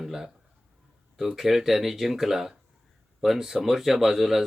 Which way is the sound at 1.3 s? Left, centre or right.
Centre.